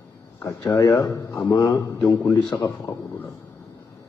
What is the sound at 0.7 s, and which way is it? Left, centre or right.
Speech, left.